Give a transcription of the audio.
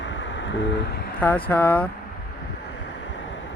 그 타샤.